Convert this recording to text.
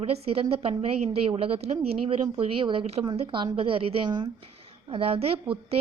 விட சிறந்த பண்பினை இன்றைய உலகத்திலும் இனிவரும் புதிய உலகிலும் வந்து காண்பது அரிது. அதாவது.